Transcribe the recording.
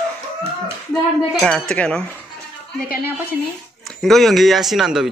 Dah ndekek. Ngadeg kan no. Ndekekne apa sini? Engko yo nggih yasinan to.